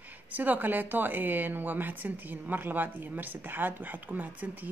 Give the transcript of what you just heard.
Sidoo kaleeto waa mahadsantihiin mar labaad iyo mar saddexaad, waxaad ku mahadsantihiin.